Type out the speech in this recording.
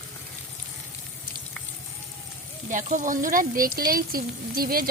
দেখো বন্ধুরা, দেখলেই জিভে।